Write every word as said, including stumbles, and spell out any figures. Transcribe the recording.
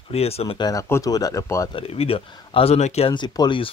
Place, so I kind of cut out that the part of the video. As you can see, police.